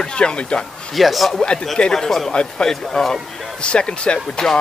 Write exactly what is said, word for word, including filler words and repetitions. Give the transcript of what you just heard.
It's generally done. Yes. Uh, at the Gator Club, I played uh, the second set with John.